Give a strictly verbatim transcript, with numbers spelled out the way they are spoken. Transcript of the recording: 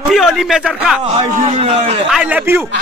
Pioli Mejarkha. I love you.